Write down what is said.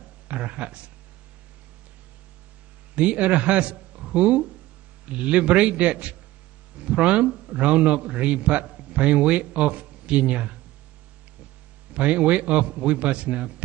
Arahats. The Arahats who liberated from round of rebirth by way of panya, by way of vipassana.